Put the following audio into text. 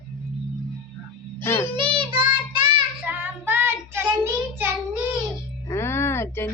Idli, dosa, sambar, chutney.